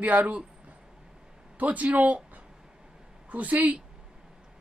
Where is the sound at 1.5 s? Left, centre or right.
Right.